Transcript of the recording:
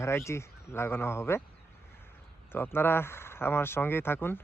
Variety লাগানো হবে। তো আপনারা আমার সঙ্গেই থাকুন।